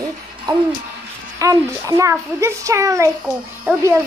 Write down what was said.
And now for this channel, it'll be a